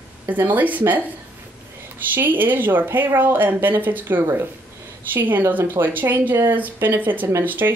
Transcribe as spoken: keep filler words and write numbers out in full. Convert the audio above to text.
Is Emily Smith. She is your payroll and benefits guru. She handles employee changes, benefits administration,